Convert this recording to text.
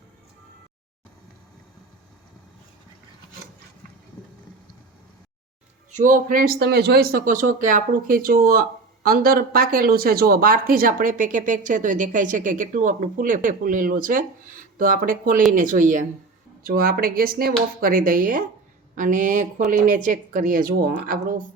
જો ફ્રેન્ડ્સ, તમે જોઈ શકો છો કે આપણું ખીચું અંદર પાકેલું છે. જો બહારથી જ આપણે પેકે પેક છે તો એ દેખાય છે કે કેટલું આપણું ફૂલે ફૂલેલું છે. તો આપણે ખોલીને જોઈએ. જો આપણે ગેસને ઓફ કરી દઈએ અને ખોલીને ચેક કરીએ. જુઓ, આપણું.